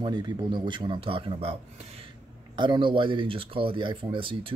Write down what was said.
Plenty of people know which one I'm talking about. I don't know why they didn't just call it the iPhone SE2.